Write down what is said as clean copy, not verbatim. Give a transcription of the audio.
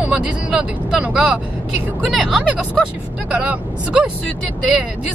まあ、ディズニーランド行ったのが、結局ね、雨が少し降ったから、すごい空いてて、ディ